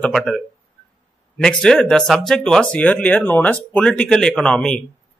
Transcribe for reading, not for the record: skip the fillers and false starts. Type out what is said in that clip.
Next, the subject was earlier known as political economy.